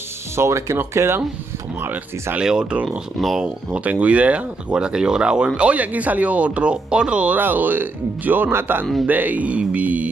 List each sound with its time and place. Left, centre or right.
0.4 s speech: right
2.3 s speech: centre
3.2 s speech: centre
3.7 s speech: right
7.3 s speech: right
9.0 s speech: right